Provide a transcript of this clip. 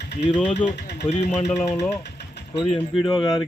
ఈరోజు కొరి మండలంలో కొరి ఎంపీడీఓ గారికి.